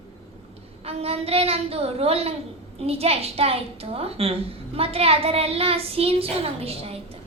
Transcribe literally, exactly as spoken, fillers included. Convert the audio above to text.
ಹಂಗಂದ್ರೆ ನಂದು ರೋಲ್ ನಂಗೆ ನಿಜ ಇಷ್ಟ ಆಯಿತು. ಹ್ಮ್. ಮತ್ತು ಅದರೆಲ್ಲ ಸೀನ್ಸು ನಂಗೆ ಇಷ್ಟ ಆಯಿತು.